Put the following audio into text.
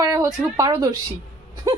হচ্ছে খুব পারদর্শী।